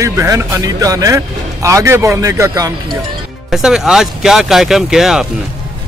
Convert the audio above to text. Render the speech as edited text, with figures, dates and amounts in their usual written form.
बहन अनीता ने आगे बढ़ने का काम किया। ऐसा आज क्या कार्यक्रम किया है आपने?